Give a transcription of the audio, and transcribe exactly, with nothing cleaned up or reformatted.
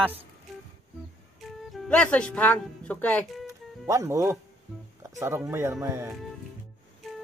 Let's say pang, okay. One more. Sarong me ya me.